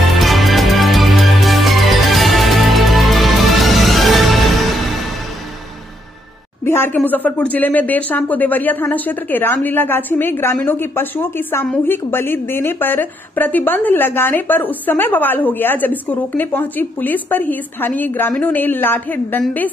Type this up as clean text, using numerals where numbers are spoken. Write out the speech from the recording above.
बिहार के मुजफ्फरपुर जिले में देर शाम को देवरिया थाना क्षेत्र के रामलीला गाछी में ग्रामीणों की पशुओं की सामूहिक बलि देने पर प्रतिबंध लगाने पर उस समय बवाल हो गया जब इसको रोकने पहुंची पुलिस पर ही स्थानीय ग्रामीणों ने लाठे डंडे।